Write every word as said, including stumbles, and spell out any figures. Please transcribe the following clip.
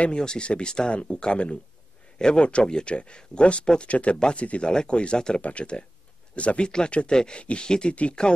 Pripremio si sebi stan u kamenu. Evo, čovječe, Gospod će te baciti daleko i zatrpat će te. Zavitlat će te i hititi kao